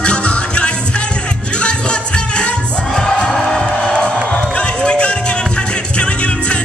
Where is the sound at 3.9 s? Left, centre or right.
Left.